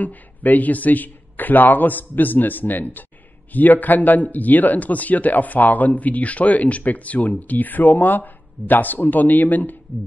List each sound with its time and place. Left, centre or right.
0.0 s a man's voice: left